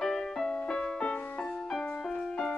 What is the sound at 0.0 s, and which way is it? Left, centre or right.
Music, centre.